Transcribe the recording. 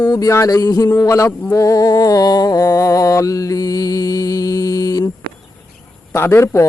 আলাইহিম ওয়ালাদ-দাল্লিন। তাদের।